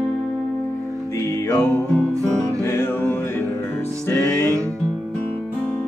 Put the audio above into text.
The old familiar sting.